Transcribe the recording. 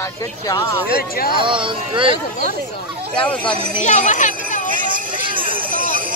Good job. Good job. Oh, that was great. That was amazing. Yeah, what happened to all